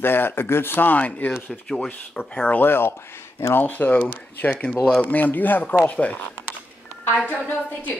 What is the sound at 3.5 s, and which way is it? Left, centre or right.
Speech, left.